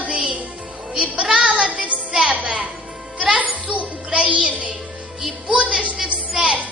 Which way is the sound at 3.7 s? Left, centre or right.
Right.